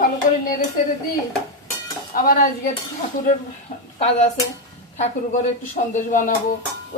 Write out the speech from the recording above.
ভালো করে নেড়ে চেড়ে দিই। আবার আজকে ঠাকুরের কাজ আছে, ঠাকুর ঘরে একটু সন্দেশ বানাবো।